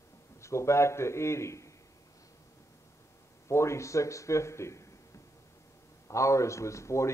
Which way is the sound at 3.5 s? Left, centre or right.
Left.